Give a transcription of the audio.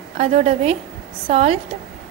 அதோடவே salt.